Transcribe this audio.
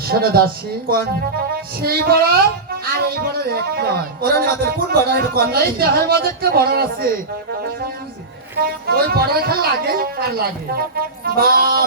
শোনো দাসী, কোন? সেই বড় আর এই বড় এক নয়। ওরা না তাহলে কোন বর্ডার এটা কোন? এই দেহের মাঝে একটা বর্ডার আছে, ওই বর্ডার খালি লাগে আর লাগে। বা।